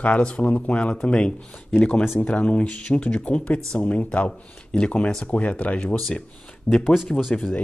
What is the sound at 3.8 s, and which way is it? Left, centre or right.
Speech, left.